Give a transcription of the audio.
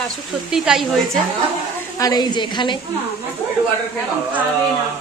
আসুক, সত্যিই তাই হয়েছে। আর এই যে এখানে।